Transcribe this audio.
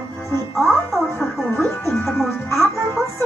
We all vote for who we think the most admirable